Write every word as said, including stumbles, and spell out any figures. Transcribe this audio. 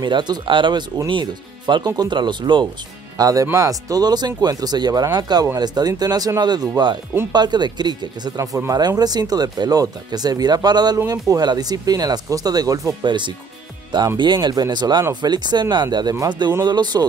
Emiratos Árabes Unidos, Falcon contra los Lobos. Además, todos los encuentros se llevarán a cabo en el Estadio Internacional de Dubái, un parque de cricket que se transformará en un recinto de pelota que servirá para darle un empuje a la disciplina en las costas del Golfo Pérsico. También el venezolano Félix Hernández, además de uno de los